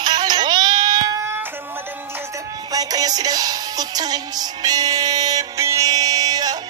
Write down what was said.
Remember them days, them like I see them good times. Baby.